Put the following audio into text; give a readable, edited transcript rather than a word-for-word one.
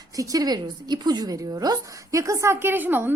Fikir veriyoruz, ipucu veriyoruz. Yakın saat gelişim alanı.